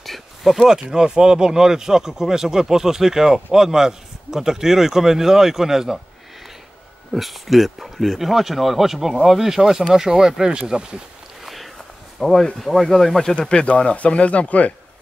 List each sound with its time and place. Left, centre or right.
0.0 s a sound: centre
0.6 s speech: centre
7.1 s speech: centre; by 11.0 s right
11.4 s a sound: centre
12.2 s speech: centre
13.4 s speech: left